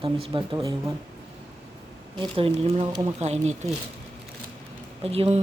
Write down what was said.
Tamis ba to? Ewan. Ito, hindi naman ako kumakain nito eh. Pag yung